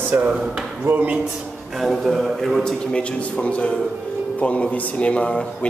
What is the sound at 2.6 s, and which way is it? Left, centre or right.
A man's voice, centre.